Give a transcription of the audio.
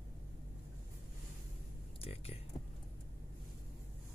Okey.